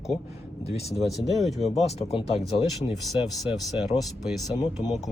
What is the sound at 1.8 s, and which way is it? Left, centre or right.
Speech, left.